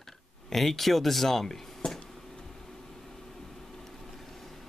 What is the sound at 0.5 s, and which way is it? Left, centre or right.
Speech, centre.